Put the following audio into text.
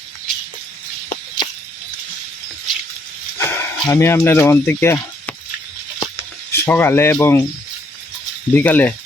আমি আপনার ওখান থেকে সকালে এবং বিকালে।